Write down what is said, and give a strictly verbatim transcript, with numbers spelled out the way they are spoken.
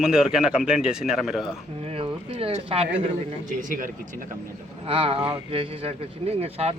ముందు ఎవరికైనా కంప్లైంట్ చేసినారా మీరు? ఎవరికి సార్ దగ్గర పోయినా. జేసీ గారికి ఇచ్చిన కంప్లైంట్. ఆ, ఆ, జేసీ సార్కి వచ్చింది. ఇంకా సార్.